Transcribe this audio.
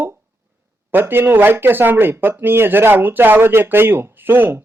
પતિનું વાક્ય સાંભળી પત્નીએ જરા ઊંચા અવાજે કહ્યું, શું?